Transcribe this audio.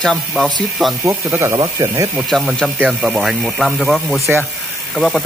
Báo ship toàn quốc cho tất cả các bác, chuyển hết 100% tiền và bảo hành 1 năm cho các bác mua xe. Các bác có.